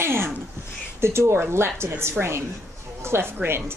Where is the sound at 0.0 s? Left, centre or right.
Right.